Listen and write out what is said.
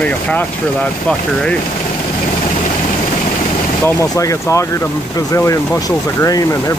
A patch for that fucker, eh? It's almost like it's augered a bazillion bushels of grain and